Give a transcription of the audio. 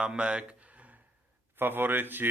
Mek, faworyci.